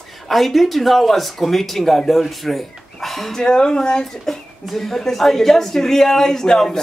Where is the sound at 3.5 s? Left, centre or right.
Left.